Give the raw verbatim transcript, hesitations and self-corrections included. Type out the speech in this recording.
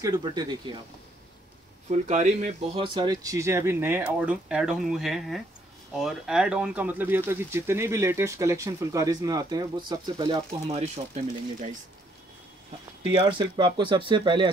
के दुपट्टे देखिए आप। फुलकारी में बहुत सारे चीज़ें अभी नए ऐड ऑन हुए हैं और ऐड ऑन का मतलब ये होता है कि जितने भी लेटेस्ट कलेक्शन फुलकारीज में आते हैं वो सबसे पहले आपको हमारी शॉप पे मिलेंगे guys. T R silk पे आपको सबसे पहले।